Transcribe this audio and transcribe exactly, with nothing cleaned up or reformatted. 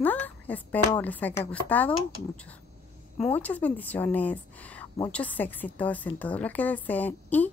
Nada, espero les haya gustado. Muchos, muchas bendiciones, muchos éxitos en todo lo que deseen y